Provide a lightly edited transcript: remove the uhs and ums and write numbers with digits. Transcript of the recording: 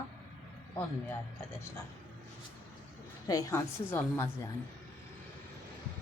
Olmuyor arkadaşlar. Reyhansız olmaz yani.